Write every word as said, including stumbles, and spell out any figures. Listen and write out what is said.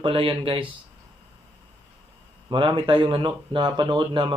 Pala yan, guys. Marami tayong nano, napanood na.